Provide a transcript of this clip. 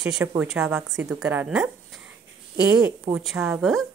විශේෂ පූජාවක් සිදු කරන්න. ඒ පූජාව.